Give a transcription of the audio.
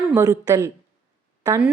மறுத்தல். தன்.